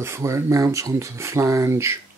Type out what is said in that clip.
Where it mounts onto the flange.